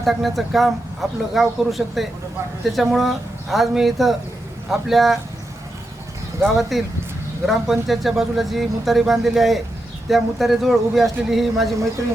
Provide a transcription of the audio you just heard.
टाकण्याचं काम आपलं गाव करू शकते. त्याच्यामुळं आज मी इथं आपल्या गावातील ग्रामपंचायतच्या बाजूला जी मुतारी बांधलेली आहे, त्या मुतारीजवळ उभी असलेली ही माझी मैत्रीण.